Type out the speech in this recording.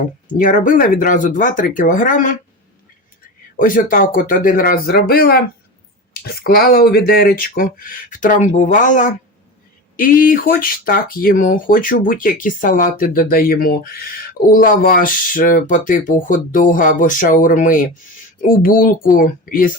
Я робила відразу 2-3 кілограми. Ось отак от один раз зробила, склала у відеречко, втрамбувала. І хоч так їмо, хоч у будь-які салати додаємо, у лаваш по типу хот-дога або шаурми, у булку.